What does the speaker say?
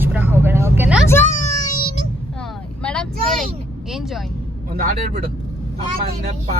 ಹೋಗೋಣ, ಓಕೆನಾ? ಮೇಡಮ್ ಹೇಳಿ, ಏನ್ ಜಾಯಿನ್? ಒಂದು ಹಾಡು ಹೇಳ್ಬಿಡು. ಅಮ್ಮನಪ್ಪ.